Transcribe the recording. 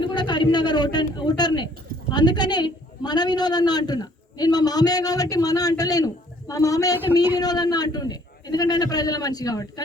కూడా కరీంనగర్ ఓటర్నే. అందుకనే మన వినోదన్న అంటున్నా. నేను మా మామయ్య కాబట్టి మన అంటలేను. మా మామయ్య అయితే మీ వినోదన్న అంటుండే, ఎందుకంటే ఆయన ప్రజల మనిషి కాబట్టి.